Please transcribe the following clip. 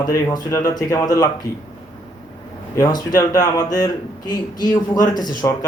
আমাদের এই হসপিটালটা থেকে আমাদের লাভ কি? এই হসপিটালটা আমাদের কি কি উপকার হইতেছে সরকার?